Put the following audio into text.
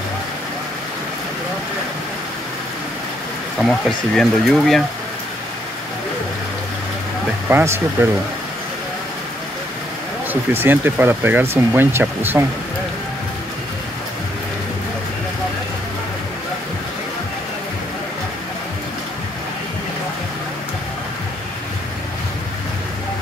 Estamos percibiendo lluvia despacio, pero suficiente para pegarse un buen chapuzón.